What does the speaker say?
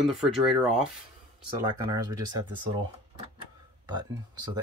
The refrigerator off. So like on ours, we just have this little button so the